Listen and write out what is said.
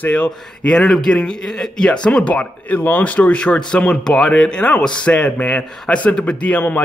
Sale. He ended up getting, yeah, someone bought it. Long story short, someone bought it, and I was sad, man. I sent him a DM. I'm like,